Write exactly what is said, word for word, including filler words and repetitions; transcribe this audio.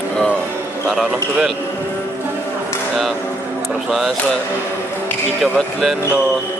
Já. Bara nokkuð vel. Já, bara svona aðeins að kíkja á völlinn og.